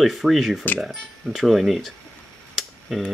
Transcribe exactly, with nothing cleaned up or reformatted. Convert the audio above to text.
Really frees you from that. It's really neat. And